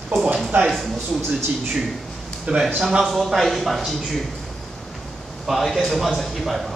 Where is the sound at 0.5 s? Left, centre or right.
Right.